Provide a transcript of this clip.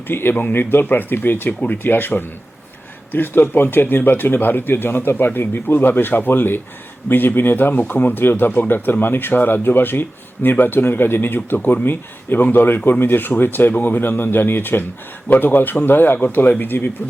এবং নির্দল প্রার্থী পেয়েছে 20টি আসন। ত্রিস্তর পঞ্চায়েত নির্বাচনে ভারতীয় জনতা পার্টির বিপুলভাবে সাফল্যে বিজেপি নেতা মুখ্যমন্ত্রী অধ্যাপক ডাক্তার মানিক সাহা রাজ্যবাসী, নির্বাচনের কাজে নিযুক্ত কর্মী এবং দলের কর্মীদের শুভেচ্ছা এবং অভিনন্দন জানিয়েছেন। গতকাল সন্ধ্যায় আগরতলায় বিজেপি।